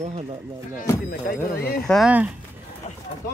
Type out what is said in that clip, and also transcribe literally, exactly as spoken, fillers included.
Si me caigo de ahí. Sí.